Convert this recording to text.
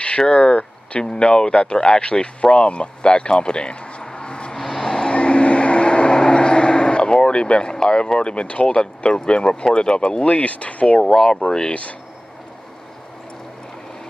Sure to know that they're actually from that company. I've already been told that there have been reported of at least 4 robberies.